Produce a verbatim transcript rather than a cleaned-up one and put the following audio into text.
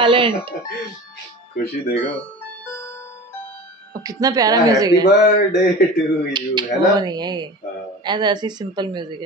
Talent. खुशी देखो। और कितना प्यारा म्यूजिक है। Happy birthday to you, है ना? वो नहीं है ये, हाँ। ऐसा ऐसी सिंपल म्यूजिक है।